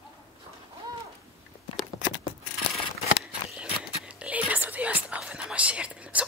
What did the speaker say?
Lijkt me zo juist af en dat marcheert. Zo.